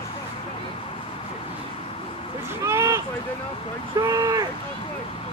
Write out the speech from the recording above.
Stop!